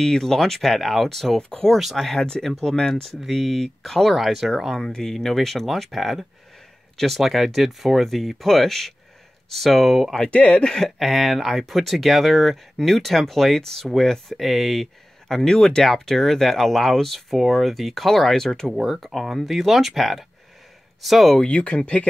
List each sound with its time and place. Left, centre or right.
0.0 s speech: centre
2.1 s speech: centre
3.2 s speech: centre
4.8 s speech: centre
5.1 s speech: centre
10.2 s speech: left
11.0 s speech: centre
14.4 s speech: centre
21.5 s speech: left